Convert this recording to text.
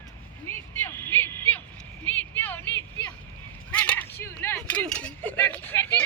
નિત્ય નિત્ય નિત્ય નિત્ય. નાખ્યું નાખ્યું.